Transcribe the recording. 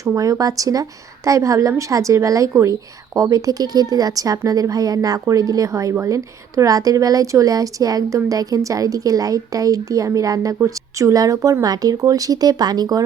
সময়ও পাচ্ছি না, তাই ভাবলাম সাজের বেলায় করি। কবে থেকে খেতে যাচ্ছে আপনাদের ভাইয়া, না করে দিলে হয় বলেন। তো রাতের বেলায় চলে আসছে, একদম দেখেন চারিদিকে লাইট টাইট দিয়ে আমি রান্না করছি। চুলার ওপর মাটির কলসিতে পানি গরম।